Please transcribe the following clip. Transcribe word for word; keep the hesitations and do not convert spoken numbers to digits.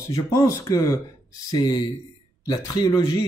Je pense que c'est la trilogie.